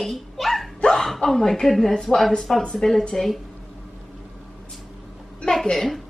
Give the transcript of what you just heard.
Yeah. Oh my goodness, what a responsibility. Megan,